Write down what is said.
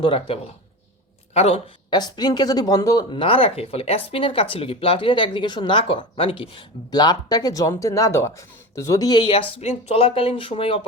রাখতে বলা। কারণ অ্যাসপিরিনকে যদি বন্ধ না রাখে, ফলে অ্যাসপিরিনের কাজ ছিল কি প্লাটিলেট অ্যাগ্রিগেশন না করা, মানে কি ব্লাডটাকে জমতে না দেওয়া। তো যদি এই অ্যাসপিরিন চলাকালীন সময়